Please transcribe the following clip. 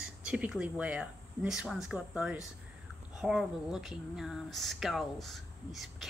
Typically wear. And this one's got those horrible looking skulls, these.